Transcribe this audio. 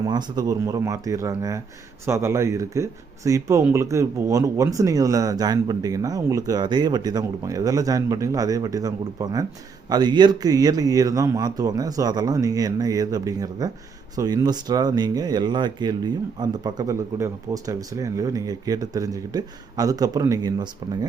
மாதத்துக்கு ஒரு முறை மாற்றிடுறாங்க. ஸோ அதெல்லாம் இருக்குது. ஸோ இப்போ உங்களுக்கு இப்போ ஒன்ஸ் நீங்கள் அதில் ஜாயின் பண்ணிட்டீங்கன்னா உங்களுக்கு அதே வட்டி தான் கொடுப்பாங்க. எதெல்லாம் ஜாயின் பண்ணுறீங்களோ அதே வட்டி தான் கொடுப்பாங்க. அது இயருக்கு இயர்லி இயர் தான் மாற்றுவாங்க. ஸோ அதெல்லாம் நீங்கள் என்ன ஏது அப்படிங்கிறத ஸோ இன்வெஸ்டராக நீங்கள் எல்லா கேள்வியும் அந்த பக்கத்தில் இருக்கக்கூடிய அந்த போஸ்ட் ஆஃபீஸ்லேயும் எங்கேயோ நீங்கள் கேட்டு தெரிஞ்சுக்கிட்டு அதுக்கப்புறம் நீங்கள் இன்வெஸ்ட் பண்ணுங்கள்.